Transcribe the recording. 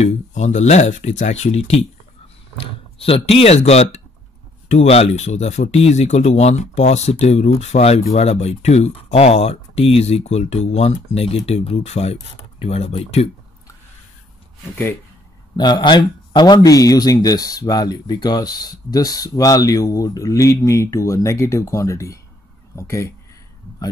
On the left, it's actually t. So t has got two values. So therefore t is equal to 1 positive root 5 divided by 2, or t is equal to 1 negative root 5 divided by 2. Okay, now I won't be using this value because this value would lead me to a negative quantity. Okay, I